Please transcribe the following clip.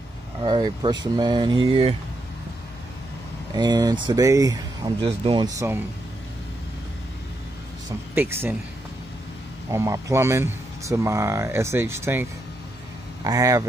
All right, Pressureman here, and today I'm just doing some fixing on my plumbing to my SH tank. I have